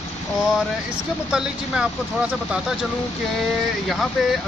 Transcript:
और इसके मुतालिक जी मैं आपको थोड़ा सा बताता चलूँ कि यहाँ पे।